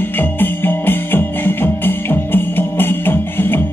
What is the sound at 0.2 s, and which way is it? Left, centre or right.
Music, left.